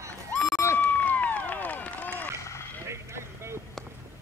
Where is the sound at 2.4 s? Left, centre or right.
Left.